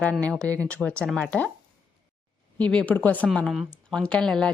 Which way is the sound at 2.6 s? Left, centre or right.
Centre.